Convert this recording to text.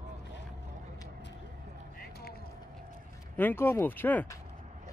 Էն կողմով, չէ՞։